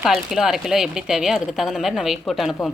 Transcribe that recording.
1/4 kilo 1/2 kilo எப்படி தேவையோ அதுக்கு தகுந்த மாதிரி நான் வெயிட் போட்டு அனுப்புவேன்.